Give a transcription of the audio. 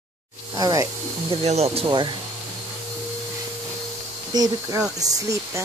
All right, I'll give you a little tour. Baby girl is sleeping.